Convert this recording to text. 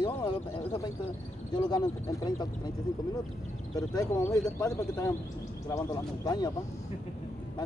Esos 20 yo lo gano en 30, 35 minutos. Pero ustedes como muy despacio porque están grabando las montañas, pa.